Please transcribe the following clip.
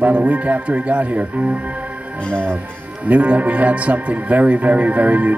About a week after he got here, and knew that we had something very, very, very unique.